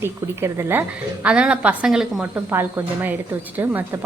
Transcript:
Tea குடிக்கிறதில்ல. அதனால் பசங்களுக்கு மட்டும் பால் கொஞ்சமாக எடுத்து வச்சுட்டு மற்ற